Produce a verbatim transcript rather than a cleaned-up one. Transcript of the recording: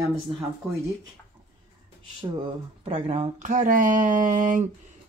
Bizni ham qo'ydik. Shu programma, qarang.